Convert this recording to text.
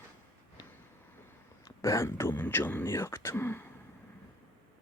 Ben de onun canını yaktım.